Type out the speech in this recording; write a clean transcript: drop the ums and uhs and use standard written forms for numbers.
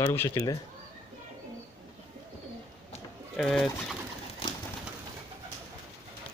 Bu şekilde. Evet.